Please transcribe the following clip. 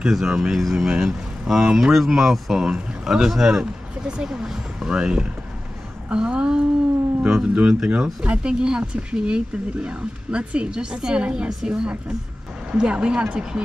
Kids are amazing, man. Where's my phone? I just had it. For the second one. Right here. Oh. Do I have to do anything else? I think you have to create the video. Let's see. Just scan it. Let's see what happens. Yeah, we have to create.